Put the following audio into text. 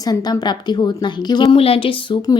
संतान प्राप्ती होत नाही किंवा मुलांचे सुख.